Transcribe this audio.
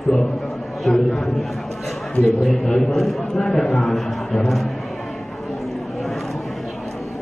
ปลดคือท่าน อยู่ในเหมือนราชการนะครับ